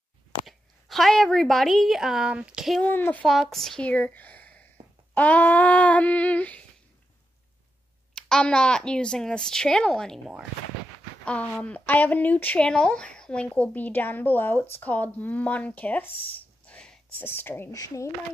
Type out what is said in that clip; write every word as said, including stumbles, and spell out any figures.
Hi everybody, um, Kaylin the Fox here. Um, I'm not using this channel anymore. Um, I have a new channel. Link will be down below. It's called Munkiss. It's a strange name, I